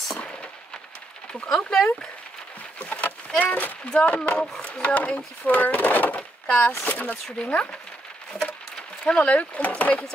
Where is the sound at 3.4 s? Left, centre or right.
Left.